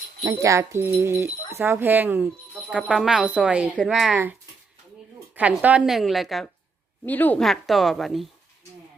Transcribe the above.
หลังจากที่สาวแพงกับป้าเมาซอยขึ้นมา ขั้นตอนหนึ่งแล้วก็ มีลูกหักต่อบัดนี้ แม่